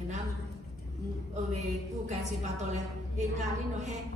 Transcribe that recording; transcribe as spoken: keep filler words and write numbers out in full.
นะเออกูการสิปาตเลยเองงานนี่เนาะแฮ。